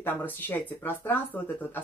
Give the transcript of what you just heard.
Там расчищайте пространство, вот это вот.